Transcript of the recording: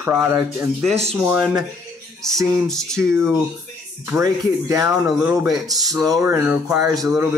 product, and this one seems to break it down a little bit slower and requires a little bit